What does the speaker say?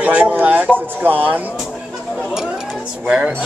Everybody relax, it's gone. It's where.